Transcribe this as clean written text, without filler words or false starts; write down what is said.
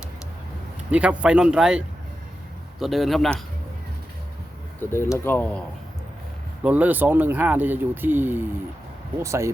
นี่ครับ Final Drive ตัวเดินครับนะ ตัวเดินแล้วก็ roller 215นี่จะอยู่ที่โอ้ใส่